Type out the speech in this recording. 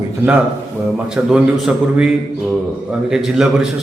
ना मागच्या 2 दिवसापूर्वी आम्ही काही जिल्हा परिषद.